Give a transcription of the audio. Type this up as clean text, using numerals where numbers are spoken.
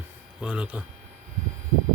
Kuha na ka.